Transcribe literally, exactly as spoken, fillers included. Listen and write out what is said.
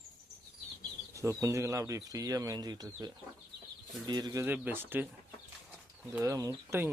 So குஞ்சுங்கள்லாம் அப்படி ஃப்ரீயாக மேய்ஞ்சிக்கிட்டு இருக்கு. இப்படி இருக்கிறதே பெஸ்ட்டு. இந்த முட்டை.